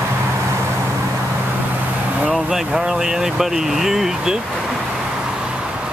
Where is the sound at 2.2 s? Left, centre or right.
Centre.